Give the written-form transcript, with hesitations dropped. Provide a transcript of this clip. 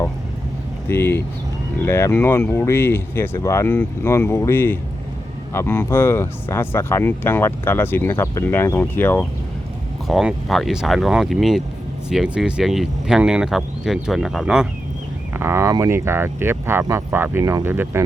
ที่ แหลมโนนบุรีเทศบาลโนนบุรี อำเภอสหัสขันธ์จังหวัดกาฬสินธุ์นะครับ เป็นแหล่งท่องเที่ยว ของภาคอีสานของเราที่มีเสียงชื่อเสียงอีกแห่งหนึ่งนะครับ เชิญชวนนะครับเนาะ มื้อนี้ก็เก็บภาพมาฝากพี่น้องเล็กๆ